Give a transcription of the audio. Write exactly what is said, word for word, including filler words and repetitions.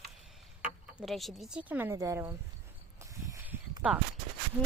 До речі, дивіться, яке в мене дерево. Так.